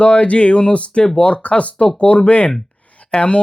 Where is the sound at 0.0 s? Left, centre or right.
Left.